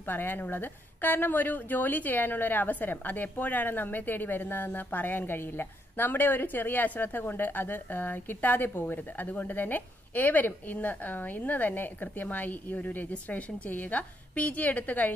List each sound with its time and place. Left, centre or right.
0.0 s speech: left